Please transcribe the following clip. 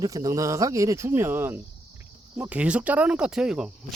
이렇게 넉넉하게 이래 주면 뭐 계속 자라는 것 같아요, 이거.